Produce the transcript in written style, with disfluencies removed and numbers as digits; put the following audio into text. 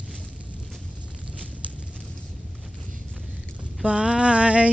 Bye.